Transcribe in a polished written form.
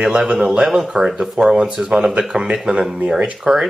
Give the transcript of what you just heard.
The 1111 card, the Four of Wands, is one of the commitment and marriage cards.